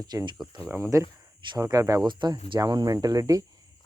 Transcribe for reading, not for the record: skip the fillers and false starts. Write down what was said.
Change করতে হবে। আমাদের সরকার ব্যবস্থা যেমন মেন্টালিটি।